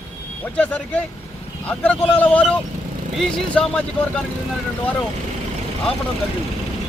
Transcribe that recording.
వచ్చేసరికి అగ్రకులాల వారు, బీసీ సామాజిక వర్గానికి చెందినటువంటి వారు ఆపడం జరిగింది.